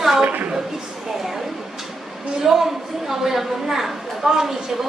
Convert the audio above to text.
เอาไว้ปิดแสง มีร่มซึ่งเอาไว้รับน้ำหนัก แล้วก็มีเคเบิล